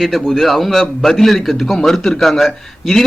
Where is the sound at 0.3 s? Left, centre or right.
Centre.